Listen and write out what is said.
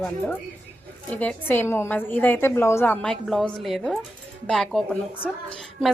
వాళ్ళు. ఇదే సేమ్. ఇదైతే బ్లౌజ్, అమ్మాయికి బ్లౌజ్ లేదు, back open hooks.